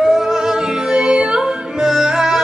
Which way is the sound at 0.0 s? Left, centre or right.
Centre.